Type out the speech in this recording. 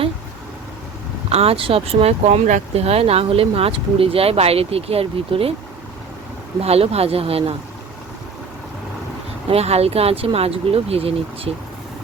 আঁচ সবসময় কম রাখতে হয়, না হলে মাছ পুড়ে যায় বাইরে থেকে আর ভিতরে ভালো ভাজা হয় না। আমি হালকা আঁচে মাছগুলো ভেজে নিচ্ছি।